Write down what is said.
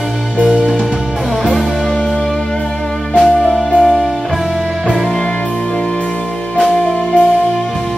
(no speech)